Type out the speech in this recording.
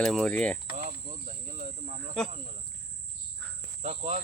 মরিয়ে। সব গোদ ভেঙে গেল, তো মামলা। তা।